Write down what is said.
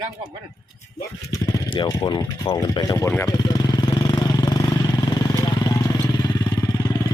เดี๋ยวคนคลองกันไปข้างบนครับ